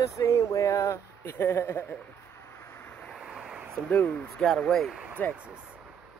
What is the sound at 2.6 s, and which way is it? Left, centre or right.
Vehicle, left.